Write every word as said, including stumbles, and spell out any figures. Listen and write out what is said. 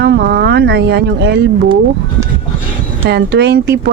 Naman, ayan yung elbow. Ayan, twenty.